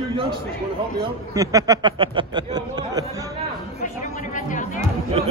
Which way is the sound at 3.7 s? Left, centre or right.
Left.